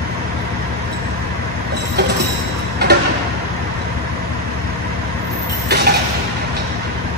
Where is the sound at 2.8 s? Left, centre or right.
Right.